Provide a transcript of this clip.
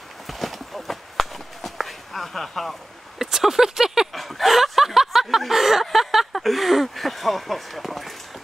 It's over there.